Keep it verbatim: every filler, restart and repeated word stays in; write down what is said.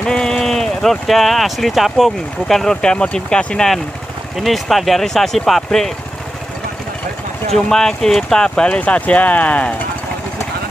Ini roda asli capung, bukan roda modifikasinan. Ini standarisasi pabrik. Cuma kita balik saja.